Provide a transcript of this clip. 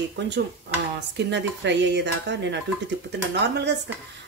కొంచెం స్కిన్ అది ఫ్రై అయ్యేదాకా నేను అటు ఇటు తిప్పుతున్నాను. నార్మల్గా.